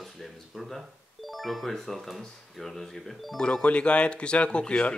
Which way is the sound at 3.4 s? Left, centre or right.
Left.